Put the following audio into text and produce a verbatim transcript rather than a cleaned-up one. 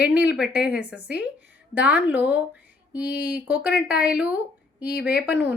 వేడి నీళ్ళు పెట్టేసేసేసి దానిలో ఈ కోకోనట్ ఆయిలు, ఈ వేప నూనె.